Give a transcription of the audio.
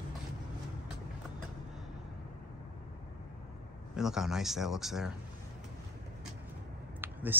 I mean, look how nice that looks there. This